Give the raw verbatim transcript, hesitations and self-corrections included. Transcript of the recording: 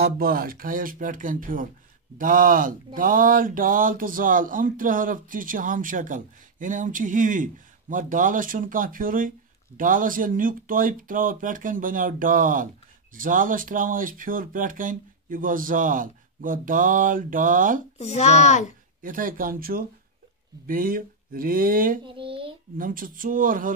शाबाश, खयस पे कन फ्योर। दाल, दाल, डाल तो जाल, अम त्रे हरफ त हम शक्ल, यानी अम हिवी, मगर दालस छुन कह फ्योरुई। डालस ये न्युक तोप त्रावो पे कन बन्याव डाल, जालस त्रावान अस फ्योर पे कन, यह गो जाल, गो दाल, डाल, जाल। इथे कन छु बेय रे, नम छु चोर।